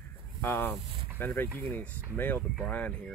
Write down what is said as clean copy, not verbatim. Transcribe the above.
Matter of fact, you can even smell the brine here.